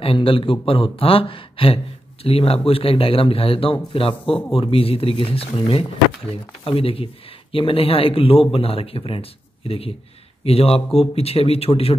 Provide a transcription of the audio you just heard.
Angle के ऊपर होता है। चलिए मैं आपको इसका एक डायग्राम दिखा देता हूँ, फिर आपको और भी इजी तरीके से समझ में आ जाएगा। अभी देखिए ये मैंने यहाँ एक लोब बना रखी है फ्रेंड्स, ये देखिए ये जो आपको पीछे अभी छोटी छोटी।